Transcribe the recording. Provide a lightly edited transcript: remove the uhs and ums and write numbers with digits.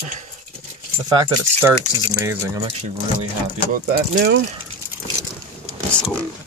The fact that it starts is amazing. I'm actually really happy about that now. So.